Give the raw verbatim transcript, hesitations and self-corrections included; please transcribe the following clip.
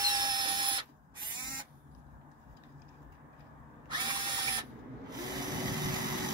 (no speech)